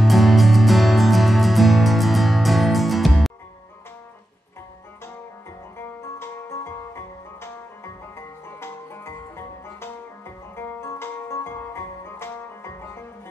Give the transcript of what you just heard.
(no speech)